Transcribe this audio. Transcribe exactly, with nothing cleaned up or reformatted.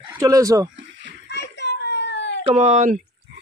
চলে এসো, কামন।